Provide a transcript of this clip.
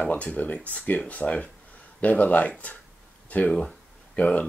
I wanted an excuse. I never liked to go and